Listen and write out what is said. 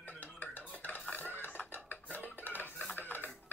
In another helicopter crash? Tell him to send a